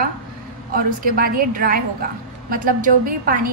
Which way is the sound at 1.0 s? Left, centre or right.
Right.